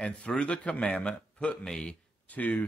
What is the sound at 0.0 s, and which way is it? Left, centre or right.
A man's voice, left.